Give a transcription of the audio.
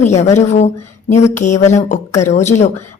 ఎవరువు? నీవు కేవలం ఒక్క రోజులో